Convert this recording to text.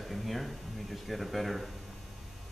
Here, let me just get a better.